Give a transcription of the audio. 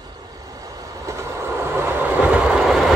(no speech)